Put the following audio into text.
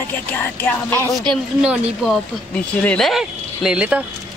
क्या क्या क्या हमें आइसक्रीम लॉलीपॉप। नीचे ले ले, ले ले तो।